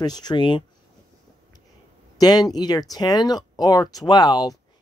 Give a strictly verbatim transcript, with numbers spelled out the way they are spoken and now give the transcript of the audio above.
Tree, then either ten or twelve.